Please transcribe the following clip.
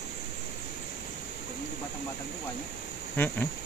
Pokoknya di batang-batang itu banyak.